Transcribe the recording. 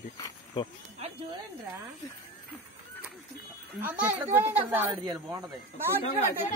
బాగుంటది.